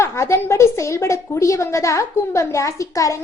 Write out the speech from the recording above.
அதன்படி செயல்படக்கூடியவங்க தான் கும்பம் ராசிக்காரங்க.